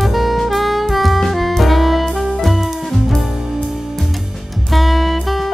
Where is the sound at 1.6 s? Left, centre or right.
Centre.